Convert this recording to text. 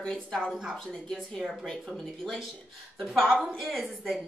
Great styling option that gives hair a break from manipulation. The problem is that